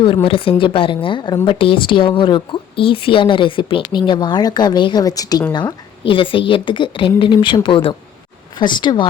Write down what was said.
ஒரு முறை செஞ்சு பாருங்கள், ரொம்ப டேஸ்டியாகவும் இருக்கும், ஈஸியான ரெசிபி. நீங்கள் வாழைக்காய் வேக வச்சிட்டிங்கன்னா இதை செய்யறதுக்கு 2 நிமிஷம் போதும். ஃபஸ்ட்டு.